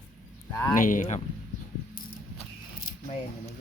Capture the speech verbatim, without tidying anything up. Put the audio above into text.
นี่ครับ ไม่